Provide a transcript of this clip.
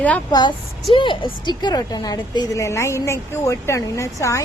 இதான் first sticker ஒட்டணும். அடுத்து இதுல எல்லாம் இன்னைக்கு ஒட்டணும். இன்னும்.